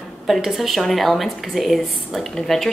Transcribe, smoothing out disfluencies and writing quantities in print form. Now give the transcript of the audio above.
But it does have shonen elements because it is like an adventure